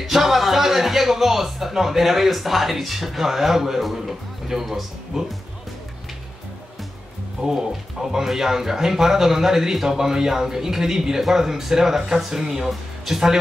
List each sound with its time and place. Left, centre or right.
0.0 s speech: centre
7.4 s speech: centre